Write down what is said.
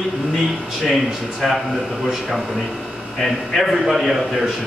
Neat change that's happened at the Bush Company, and everybody out there should